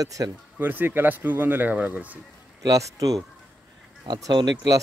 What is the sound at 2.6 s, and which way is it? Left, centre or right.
Speech, right.